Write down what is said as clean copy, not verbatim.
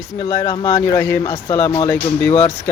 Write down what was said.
বিসমিল্লাহির রহমানির রহিম। আসসালামু আলাইকুম ভিউয়ার্স,